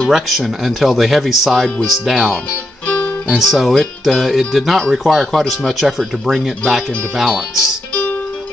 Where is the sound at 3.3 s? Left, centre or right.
Centre.